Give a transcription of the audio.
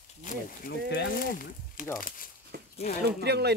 លុះត្រៀង លុះត្រៀង។